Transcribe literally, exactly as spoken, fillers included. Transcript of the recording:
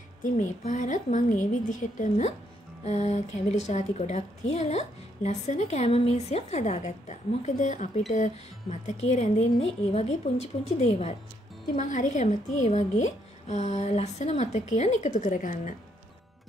ඉතින් මේ පාරත් මං ඒ විදිහටම කැවිලි ජාති ගොඩක් තියලා ලස්සන කෑම මේසයක් හදාගත්තා. මොකද අපිට මතකයේ රැඳෙන්නේ ඒ වගේ පුංචි පුංචි දේවල්. ඉතින් මං හරි කැමතියි ඒ වගේ ලස්සන මතකයන් එකතු කරගන්න.